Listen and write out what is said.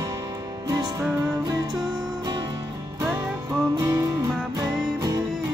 Mr. Richard, play for me, my baby.